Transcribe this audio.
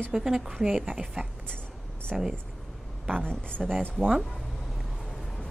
We're going to create that effect so it's balanced. So there's one.